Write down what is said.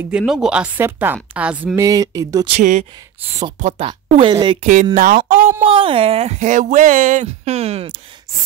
They no go accept am as May Edochie supporter. Weleke now, omo ewe.